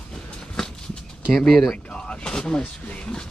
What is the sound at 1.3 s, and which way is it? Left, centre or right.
Speech, centre.